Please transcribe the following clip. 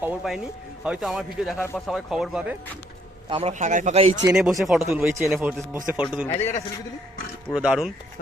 খবর পাইনি, হয়তো আমার ভিডিও দেখার পর সবাই খবর পাবে। আমরা ফাঁকায় ফাঁকায় এই চেনে বসে ফটো তুলবো, এই চেনে বসে ফটো তুলবো, পুরো দারুণ।